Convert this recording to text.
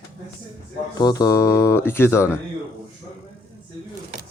Toto iki tane.